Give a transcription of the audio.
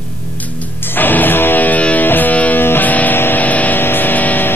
(no speech)